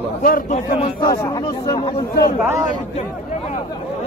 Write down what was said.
برضه 18 ونص يا أبو.